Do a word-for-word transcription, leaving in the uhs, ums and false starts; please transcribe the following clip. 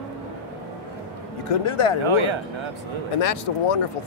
You couldn't do that in wood. Oh yeah, no, absolutely. And that's the wonderful